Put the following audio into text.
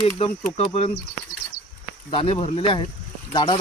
एकदम टोकापर्यंत दाणे भरलेले आहेत. जाडा.